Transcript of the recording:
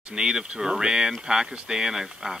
It's native to Iran, Pakistan,